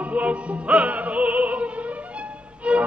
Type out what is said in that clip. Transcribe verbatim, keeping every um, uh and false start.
Austero.